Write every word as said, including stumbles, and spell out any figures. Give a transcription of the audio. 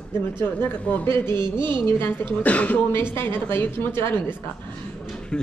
でもちょなんかこうヴェルディに入団した気持ちを表明したいなとかいう気持ちはあるんですか？